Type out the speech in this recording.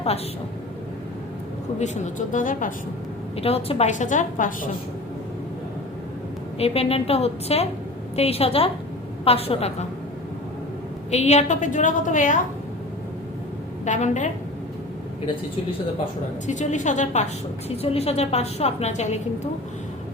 500। খুবই সুন্দর, 14,500। এটা হচ্ছে 22,500। এই পেন্ডেন্টটা হচ্ছে 23,500 টাকা। এই ইয়ার টপের জোড়া কত ভাইয়া ডায়মন্ডের? এটা 46,500 টাকা। 46,500, 46,500। আপনারা চাইলে কিন্তু।